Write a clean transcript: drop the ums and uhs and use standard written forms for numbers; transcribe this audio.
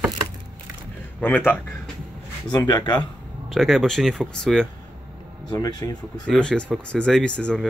Mamy tak. Zombiaka. Czekaj, bo się nie fokusuje. Zombiak się nie fokusuje? Już jest fokusuje. Zajebisty zombiak.